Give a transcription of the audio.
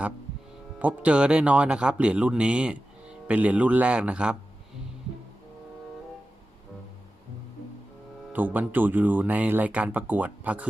ครับ พบเจอได้น้อยนะครับ เหรียญรุ่นนี้เป็นเหรียญรุ่นแรกนะครับ ถูกบรรจุอยู่ในรายการประกวดพระเค